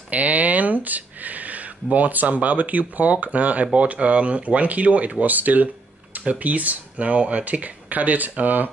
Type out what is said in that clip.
And bought some barbecue pork. I bought 1 kilo. It was still a piece. Now I cut it.